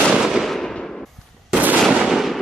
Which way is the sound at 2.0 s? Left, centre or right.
Centre.